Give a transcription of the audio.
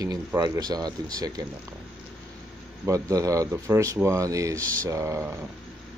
In progress ang ating second account. But the first one is